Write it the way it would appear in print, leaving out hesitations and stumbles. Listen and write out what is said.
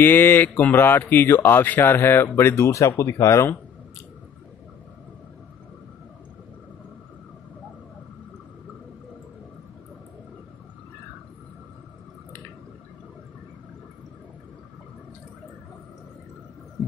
ये कुमराट की जो आबशार है बड़ी दूर से आपको दिखा रहा हूँ।